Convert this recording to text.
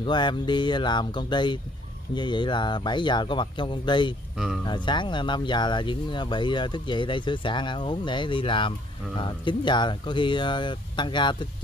Của em đi làm công ty như vậy là 7 giờ có mặt trong công ty. Sáng 5 giờ là vẫn bị thức dậy để sửa soạn ăn uống để đi làm. 9 giờ có khi tăng ca tới.